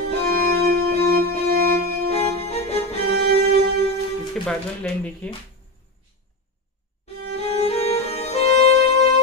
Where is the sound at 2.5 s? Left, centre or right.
Left.